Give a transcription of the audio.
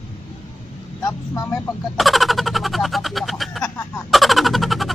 Tapos mamaya pagkatapos ko nito magkakape ako.